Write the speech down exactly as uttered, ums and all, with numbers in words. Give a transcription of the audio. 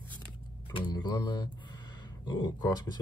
Jordan the Glimmer. Ooh, Cross.